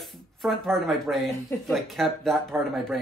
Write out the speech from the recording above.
Front part of my brain, like, kept that part of my brain.